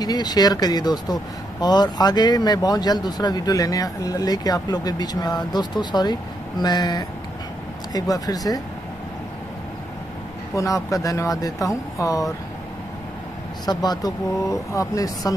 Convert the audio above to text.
Share करिए दोस्तों। और आगे मैं बहुत जल्द दूसरा वीडियो लेके आप लोगों के बीच में। दोस्तों सॉरी, मैं एक बार फिर से पुनः आपका धन्यवाद देता हूँ और सब बातों को आपने।